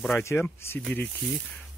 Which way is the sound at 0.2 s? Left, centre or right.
Left.